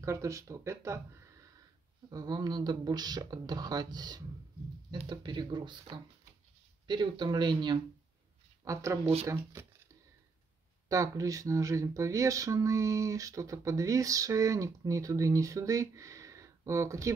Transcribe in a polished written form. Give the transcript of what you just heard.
Карта, что это вам надо больше отдыхать. Это перегрузка, переутомление от работы. Так, личная жизнь повешенный, что-то подвисшее, ни туды, ни сюды. Какие